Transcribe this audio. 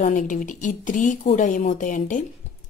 negativity, ఈ three కూడా ఏమవుతాయంటే